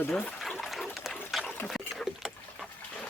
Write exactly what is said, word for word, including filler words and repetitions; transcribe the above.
ಅದು.